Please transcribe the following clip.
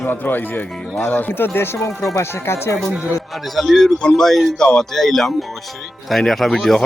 মাত্র আইছি আর কি মাছ। তো দেশ এবং প্রবাসে, কাছে এবং দূরে। আর রুকন ভাই দাওয়াতে আইলাম অবশ্যই। তাই একটা ভিডিও।